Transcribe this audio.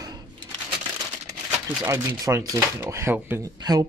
Because I've been trying to, you know, help.